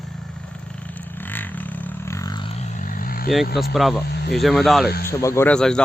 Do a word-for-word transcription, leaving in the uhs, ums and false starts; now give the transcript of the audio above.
Piękna sprawa. Jedziemy dalej. Trzeba go rezać dalej.